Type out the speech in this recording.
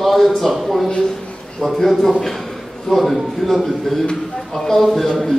Aia chak pawhin Pathian chu chuanin thil a ti theiin a kal thei ang tih.